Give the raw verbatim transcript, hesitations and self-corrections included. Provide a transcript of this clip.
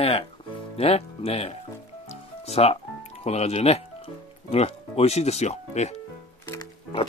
ね、ね。さあ、こんな感じでね。うん、美味しいですよ。え。